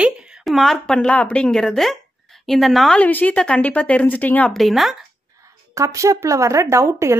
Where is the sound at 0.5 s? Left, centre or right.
Centre.